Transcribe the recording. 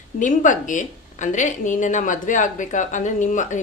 ನಿಮ್ಮ ಬಗ್ಗೆ, ಅಂದರೆ ನಿನ್ನನ್ನು ಮದುವೆ ಆಗಬೇಕಾ, ಅಂದರೆ ನಿಮ್ಮ.